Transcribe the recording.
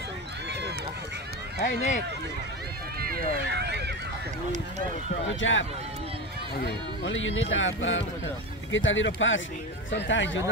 Hey, Nick. Good job. Only you need to get a little pass sometimes, you know.